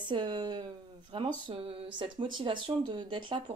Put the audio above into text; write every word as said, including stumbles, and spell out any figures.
Ce, vraiment ce, cette motivation de, d'être là pour